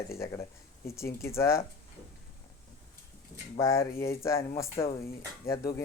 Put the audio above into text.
त्याच्याकडं. ही चिंकीचा बाहेर यायचा आणि मस्त या दोघी.